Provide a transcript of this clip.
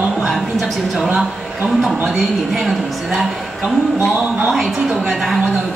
編輯小組啦，咁同我哋啲年輕嘅同事咧，咁我係知道嘅，但係我就。